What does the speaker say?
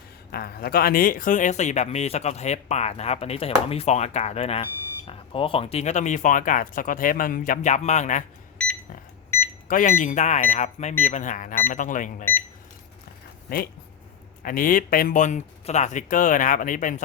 แล้วก็อันนี้ครึ่ง A4 แบบมีสกอตเทปปาดนะครับ อันนี้จะเห็นว่ามีฟองอากาศด้วยนะเพราะว่าของจริงก็จะมีฟองอากาศสกอตเทปมันยับยับมากนะ ก็ยังยิงได้นะครับ ไม่มีปัญหานะครับ ไม่ต้องเล็งเลย นี่ อันนี้เป็นบนกระดาษสติกเกอร์นะครับ อันนี้เป็น